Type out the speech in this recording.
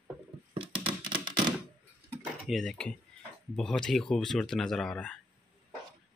ये देखें, बहुत ही खूबसूरत नज़र आ रहा है।